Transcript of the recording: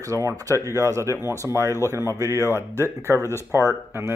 Because I want to protect you guys. I didn't want somebody looking at my video. I didn't cover this part, and then